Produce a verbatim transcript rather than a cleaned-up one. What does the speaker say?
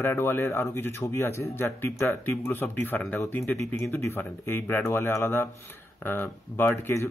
Brad ওয়ালের আরও কিছু ছবি আছে যার টিপটা টিপগুলো সব ডিফারেন্ট। দেখো, তিনটে টিপই কিন্তু ডিফারেন্ট। এই ব্র্যাড ওয়ালে আলাদা, বার্ড কেজ।